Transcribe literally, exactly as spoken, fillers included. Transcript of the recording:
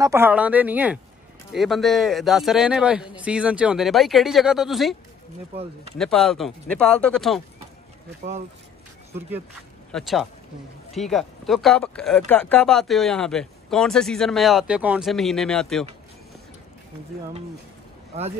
ਪਹਾੜਾਂ ਦੇ ਨਹੀਂ ਹੈ ਇਹ ਬੰਦੇ, ਦੱਸ ਰਹੇ ਨੇ ਬਾਈ ਸੀਜ਼ਨ 'ਚ ਆਉਂਦੇ ਨੇ। ਬਾਈ, ਕਿਹੜੀ ਜਗ੍ਹਾ ਤੋਂ ਤੁਸੀਂ? नेपाल जी। ਨੇਪਾਲ ਤੋਂ। ਨੇਪਾਲ ਤੋਂ ਕਿੱਥੋਂ? नेपाल सुर्खेत। अच्छा, ठीक है। तो कब क- कब आते हो यहाँ पे? कौन से सीजन में आते हो, कौन से महीने में आते हो? जी, हम आज।